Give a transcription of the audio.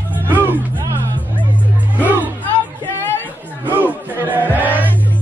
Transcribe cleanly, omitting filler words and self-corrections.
Blue. Blue. Okay. Blue.